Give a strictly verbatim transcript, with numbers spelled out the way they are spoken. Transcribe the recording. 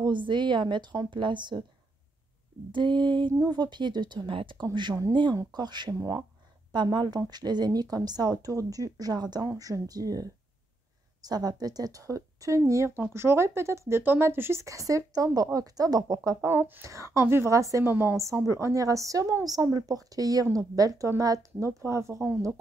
Arroser, à mettre en place des nouveaux pieds de tomates, comme j'en ai encore chez moi, pas mal. Donc je les ai mis comme ça autour du jardin. Je me dis, euh, ça va peut-être tenir. Donc j'aurai peut-être des tomates jusqu'à septembre, octobre, pourquoi pas, hein. On vivra ces moments ensemble. On ira sûrement ensemble pour cueillir nos belles tomates, nos poivrons, nos.